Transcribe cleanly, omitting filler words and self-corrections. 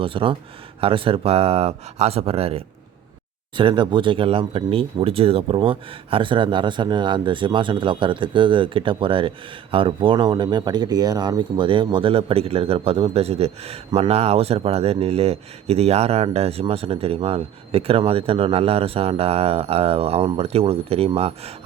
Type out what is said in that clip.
அரசர் ஆசைப்படுறாரு. சிறந்த பூஜைகள்லாம் பண்ணி முடிஞ்சதுக்கப்புறமும் அரசர் அந்த அரசன் அந்த சிம்மாசனத்தில் உட்காரத்துக்கு கிட்ட போகிறாரு. அவர் போன உடனே படிக்கட்டு ஏற ஆரம்பிக்கும் போதே முதல்ல படிக்கட்டில் இருக்கிற பதுமை பேசுது, மன்னா அவசரப்படாத நில்லு, இது யார் ஆண்ட சிம்மாசனம் தெரியுமா? விக்ரமாதித்தன் ஒரு நல்ல அரசன் ஆண்ட அவன் பற்றி உனக்கு தெரியுமா?